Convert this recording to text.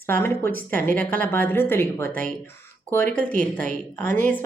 స్వామిని పూజిస్తే అన్ని రకాల బాధలు తొలగిపోతాయి, కోరికలు తీరుతాయి. ఆంజనేయ.